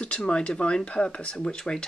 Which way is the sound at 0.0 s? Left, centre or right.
Left.